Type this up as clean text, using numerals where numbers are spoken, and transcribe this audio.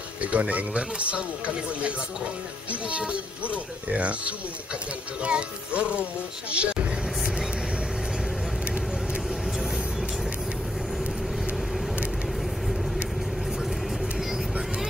They going to England? Yeah.